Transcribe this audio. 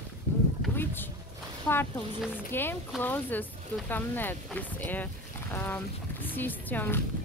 Which part of this game closest to TOMNET is a system